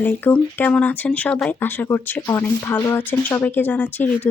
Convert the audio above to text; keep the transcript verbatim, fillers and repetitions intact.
আলাইকুম, কেমন আছেন সবাই? আশা করছি অনেক ভালো আছেন। সবাইকে জানাচ্ছি ঋতু।